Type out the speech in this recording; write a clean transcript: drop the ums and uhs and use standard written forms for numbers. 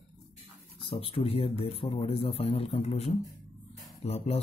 Substitute here. Therefore, what is the final conclusion? Laplace